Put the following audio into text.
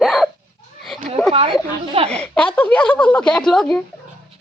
এত পেয়ারা পড়লো এক লগে।